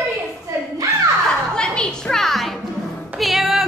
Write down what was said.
To now. Let me try. Mirror,